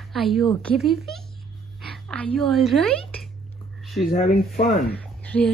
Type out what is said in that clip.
Are you okay, baby? Are you all right? She's having fun. Really?